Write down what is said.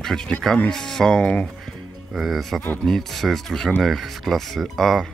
Przeciwnikami są zawodnicy z drużyny z klasy A.